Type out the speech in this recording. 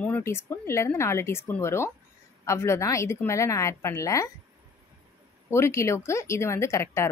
3 டீஸ்பூன்லேருந்து 4 teaspoon வரும். அவ்வளோதான், இதுக்கு மேலே நான் ஆட் பண்ணல. 1 கிலோவுக்கு இது வந்து கரெக்டாக இருக்கும்.